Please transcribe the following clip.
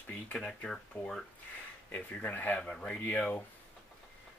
Connector port. If you're going to have a radio.